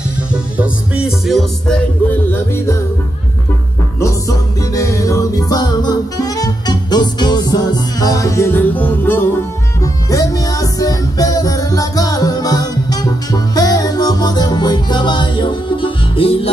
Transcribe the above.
Dos vicios tengo en la vida, no son dinero ni fama. Dos cosas hay en el mundo que me hacen perder la calma: el lomo de un buen caballo y la